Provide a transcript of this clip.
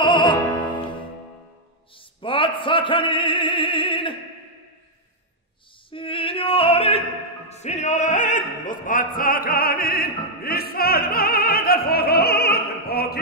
Spazzacamin! Signore, signore, lo spazzacamin mi salva dal fuoco per pochi.